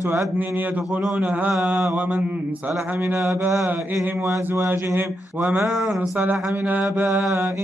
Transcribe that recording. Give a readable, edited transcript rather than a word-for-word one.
عدن يدخلونها ومن صلح من آبائهم وأزواجهم ومن صلح من آبائهم.